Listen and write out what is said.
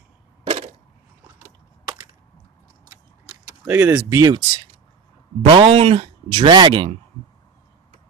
Look at this beaut. Bone Dragon.